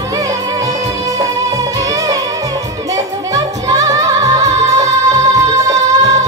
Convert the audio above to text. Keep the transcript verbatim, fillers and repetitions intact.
मैनू बचा।